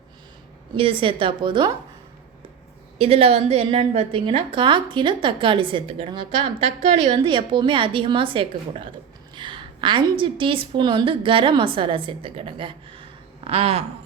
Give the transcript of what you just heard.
இது சேர்த்தா போதும். இதில் வந்து என்னென்னு பார்த்தீங்கன்னா 1/4 கிலோ தக்காளி சேர்த்துக்கிடுங்க. தக்காளி வந்து எப்போவுமே அதிகமாக சேர்க்கக்கூடாது. 5 டீஸ்பூன் வந்து கரம் மசாலா சேர்த்துக்கிடுங்க.